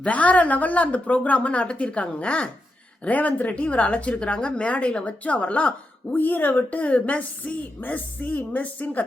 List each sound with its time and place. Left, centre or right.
0.0 s a woman's voice: left